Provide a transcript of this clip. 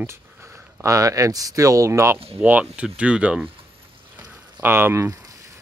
And still not want to do them.